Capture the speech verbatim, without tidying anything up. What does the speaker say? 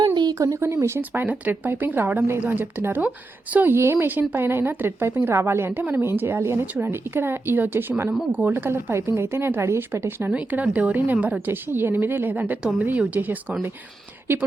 చూడండి, కొన్ని కొన్ని మిషన్స్ పైన థ్రెడ్ పైపింగ్ రావడం లేదు అని చెప్తున్నారు. సో ఏ మెషిన్ పైన అయినా థ్రెడ్ పైపింగ్ రావాలి అంటే మనం ఏం చేయాలి అని చూడండి. ఇక్కడ ఇది వచ్చేసి మనము gold colour piping అయితే నేను రెడీ చేసి పెట్టేసినాను. ఇక్కడ డోరీ నెంబర్ వచ్చేసి ఎనిమిది లేదంటే తొమ్మిది యూజ్ చేసేసుకోండి. ఇప్పుడు.